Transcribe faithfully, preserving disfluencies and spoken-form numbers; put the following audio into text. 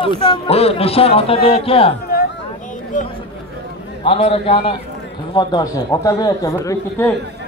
Oy, Nishon Otabek aka. Anvar akani xizmatdoshi. Otabek aka, bir keting.